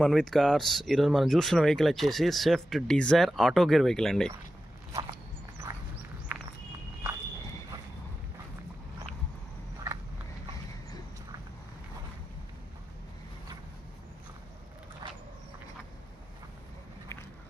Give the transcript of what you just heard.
Manvith cars. ఈరోజు మనం చూస్తున్న వెహికల్ వచ్చేసి Swift Dzire auto gear vehicle అండి.